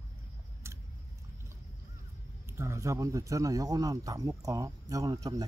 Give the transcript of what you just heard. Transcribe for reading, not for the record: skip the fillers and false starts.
자, 여자분들 저는 요거는 다 먹고 요거는 좀.